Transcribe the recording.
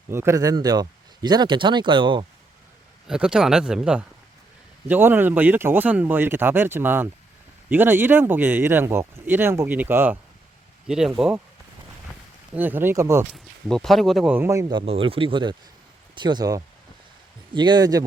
그래 됐는데요. 이제는 괜찮으니까요. 걱정 안 해도 됩니다. 이제 오늘 뭐 이렇게 옷은 뭐 이렇게 다 베렸지만 이거는 일회용복이에요. 일회용복. 일회용복이니까 일회용복. 그러니까 뭐 팔이 고되고 엉망입니다. 뭐 얼굴이 고대 튀어서 이게 이제.